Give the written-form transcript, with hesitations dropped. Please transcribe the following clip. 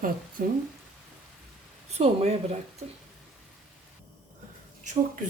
Kattım. Soğumaya bıraktım. Çok güzel.